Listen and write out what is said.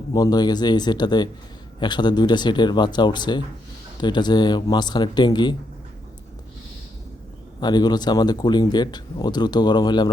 বন্ধ হয়ে গেছে। এই সেটটাতে একসাথে দুইটা সেটের বাচ্চা উঠছে। তো এটা হচ্ছে মাঝখানে ট্যাঙ্কি, আর এগুলো হচ্ছে আমাদের কুলিং বেড। অতিরিক্ত গরম হলে আমরা।